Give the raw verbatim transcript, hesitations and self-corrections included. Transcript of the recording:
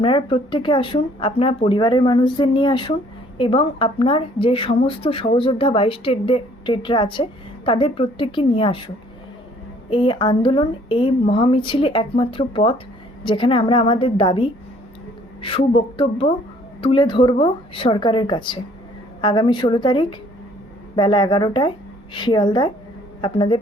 আপনারা প্রত্যেকে আসুন, আপনার পরিবারের মানুষদের নিয়ে আসুন এবং আপনার যে সমস্ত সহযোদ্ধা বাইশ স্টেটদের স্টেটরা আছে তাদের প্রত্যেককে নিয়ে আসুন। এই আন্দোলন, এই মহামিছিলই একমাত্র পথ যেখানে আমরা আমাদের দাবি, সুবক্তব্য তুলে ধরব সরকারের কাছে। আগামী ষোলো তারিখ বেলা এগারোটায় শিয়ালদায় আপনাদের।